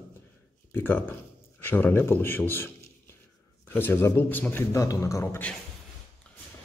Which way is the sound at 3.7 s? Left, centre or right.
Left.